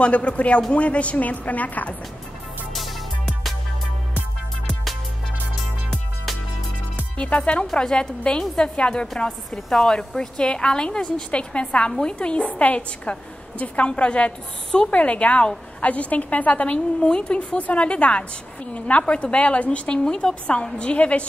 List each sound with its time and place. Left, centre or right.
0.0 s a woman's voice: left
2.7 s music: centre
7.2 s a woman's voice: left
7.8 s a woman's voice: centre
9.5 s a woman's voice: centre
9.9 s a woman's voice: left